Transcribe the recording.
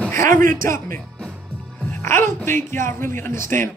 Harriet Tubman. I don't think y'all really understand.